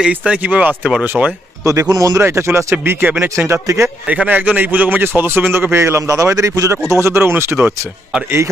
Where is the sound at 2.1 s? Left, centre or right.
Right.